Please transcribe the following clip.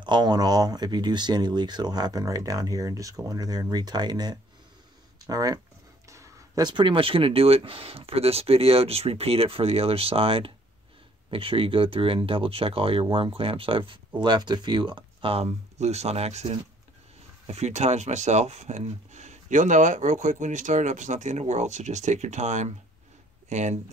All in all, if you do see any leaks, it'll happen right down here, and just go under there and retighten it. All right, that's pretty much going to do it for this video. Just repeat it for the other side. Make sure you go through and double check all your worm clamps. I've left a few loose on accident a few times myself, and you'll know it real quick when you start it up. It's not the end of the world, so just take your time and